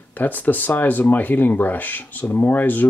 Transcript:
That's the size of my healing brush. So the more I zoom